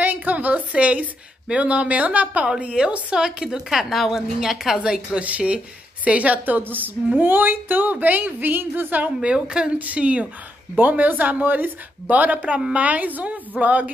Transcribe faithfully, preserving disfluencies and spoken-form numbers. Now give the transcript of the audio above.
Bem com vocês? Meu nome é Ana Paula e eu sou aqui do canal Aninha Casa e Crochê. Sejam todos muito bem-vindos ao meu cantinho. Bom, meus amores, bora para mais um vlog.